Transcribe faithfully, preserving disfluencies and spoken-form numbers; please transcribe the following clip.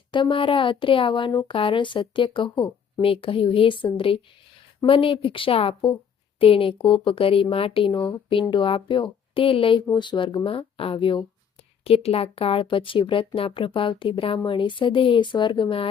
તમારા અત્રે આવવાનું કારણ સત્ય કહો. મેં કહ્યું, હે સુંદરી, મને ભિક્ષા આપો. તેણે કોપ કરી માટીનો પિંડો આપ્યો. તે લઈ હું સ્વર્ગમાં આવ્યો. કેટલાક કાળ પછી વ્રતના પ્રભાવથી બ્રાહ્મણી સદેહે સ્વર્ગમાં.